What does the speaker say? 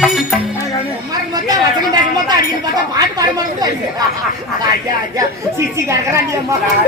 சும்மா இருக்கும் பார்த்தா வசனம் பேசும் பார்த்தா அடிக்கணும் பார்த்தா பாட்டு பாடும் போது கூட அடிக்கிறேன். ஐயா ஐயா, சிசி கறக்குறாண்டி அம்மா.